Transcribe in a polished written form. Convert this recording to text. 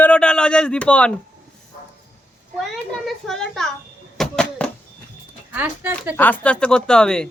15টা lozenges দীপন। 15টা না 16টা? আস্তে আস্তে আস্তে আস্তে করতে হবে।